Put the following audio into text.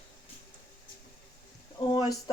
Ось.